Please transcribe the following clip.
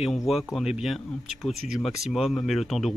Et on voit qu'on est bien un petit peu au-dessus du maximum, mais le temps de